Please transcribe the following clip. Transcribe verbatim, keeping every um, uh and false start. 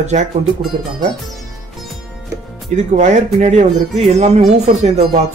Jack வந்து கொடுத்துருக்காங்க. இதுக்கு வயர் பின்னாடியே வந்திருக்கு. எல்லாமே ஊஃபர் சேர்ந்த பாக்ஸ்.